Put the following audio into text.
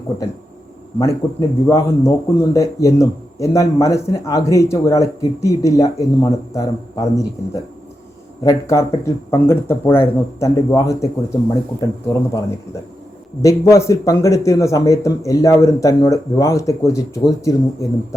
മണിക്കുട്ടന് വിവാഹം നോക്കുന്നുണ്ട് എന്നും എന്നാൽ മനസ്സിന് ആഗ്രഹിച്ച ഒരാളെ കിട്ടിയിട്ടില്ല എന്നുമാണ് താരം പറഞ്ഞിരിക്കുന്നത്. റെഡ് കാർപ്പറ്റിൽ പങ്കെടുത്തപ്പോഴായിരുന്നു തന്റെ വിവാഹത്തെക്കുറിച്ച് മണിക്കുട്ടൻ തുറന്നു പറഞ്ഞിരുന്നത്. ബിഗ് ബോസിൽ പങ്കെടുത്തിരുന്ന സമയത്തും എല്ലാവരും തന്നോട് വിവാഹത്തെക്കുറിച്ച് ചോദിച്ചിരുന്നു എന്നും.